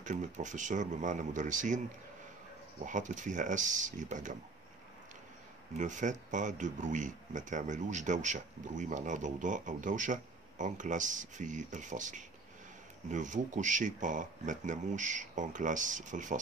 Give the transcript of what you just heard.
كلمة professeurs بمعنى مدرسين وحاطط فيها s يبقى جمع. Ne faites pas de bruit، ما تعملوش دوشة. Bruit معناها ضوضاء أو دوشة. En classe في الفصل. Ne vous couchez pas، ما تناموش. En classe في الفصل.